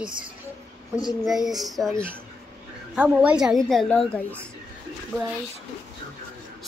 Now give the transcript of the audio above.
एकछिन गाइस, सरी। अब मोबाइल छ कि त। ल गाइस। गाइस।